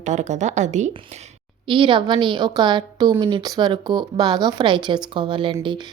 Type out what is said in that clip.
అంటారు కదా అది. ఈ రవ్వని ఒక 2 మినిట్స్ వరకు బాగా ఫ్రై చేసుకోవాలండి.